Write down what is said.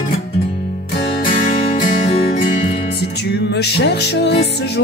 Si tu me cherches ce jour.